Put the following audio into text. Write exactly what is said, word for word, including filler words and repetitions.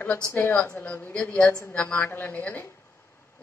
వచ్చినాయో అసలు వీడియో తీయాల్సింది ఆ మాటలని. కానీ.